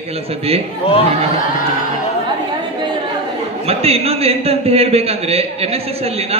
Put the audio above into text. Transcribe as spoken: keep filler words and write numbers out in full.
ಕೆಲಸದಿ. ಮತ್ತೆ ಇನ್ನೊಂದು ಎಂತ ಅಂತ ಹೇಳ್ಬೇಕಂದ್ರೆ, N S S ಅಲ್ಲಿ.